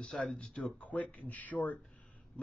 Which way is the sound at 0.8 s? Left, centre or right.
Left.